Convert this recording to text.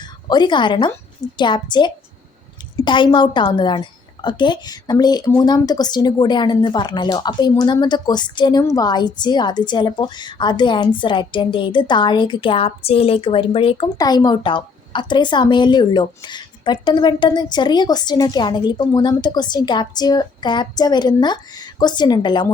ഒരു കാരണം captcha time out ആവുന്നതാണ്. ഓക്കെ, നമ്മൾ ഈ മൂന്നാമത്തെ ക്വസ്റ്റ്യന് കൂടെയാണെന്ന് പറഞ്ഞല്ലോ. അപ്പോൾ ഈ മൂന്നാമത്തെ ക്വസ്റ്റ്യനും വായിച്ച് അത് ചിലപ്പോൾ അത് ആൻസർ അറ്റൻഡ് ചെയ്ത് താഴേക്ക് ക്യാപ്ചയിലേക്ക് വരുമ്പോഴേക്കും ടൈം ഔട്ട് ആവും. അത്രയും സമയമല്ലേ ഉള്ളൂ. പെട്ടെന്ന് പെട്ടെന്ന് ചെറിയ ക്വസ്റ്റ്യനൊക്കെ ആണെങ്കിൽ, ഇപ്പോൾ മൂന്നാമത്തെ ക്വസ്റ്റ്യൻ ക്യാപ്ച വരുന്ന ക്വസ്റ്റ്യൻ ഉണ്ടല്ലോ.